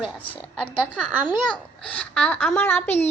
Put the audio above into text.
আছে। আর দেখা, আমি আমার আপেল।